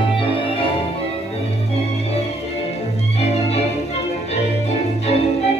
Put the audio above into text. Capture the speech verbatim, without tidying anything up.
(no speech)